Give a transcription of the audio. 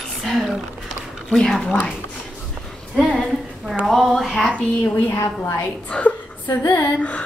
So we have light. Then we're all happy we have light. So then